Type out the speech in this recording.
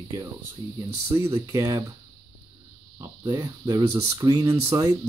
Go. So you can see the cab up there. There is a screen inside.